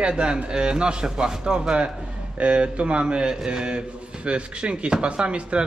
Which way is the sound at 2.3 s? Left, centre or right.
Right.